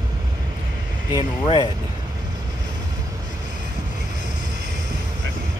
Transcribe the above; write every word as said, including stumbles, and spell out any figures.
In red.